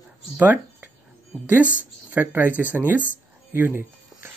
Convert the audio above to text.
But this factorization is unique.